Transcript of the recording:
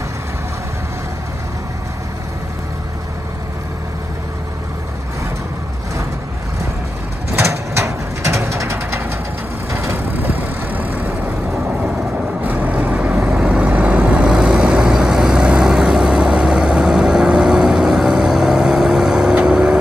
(no speech)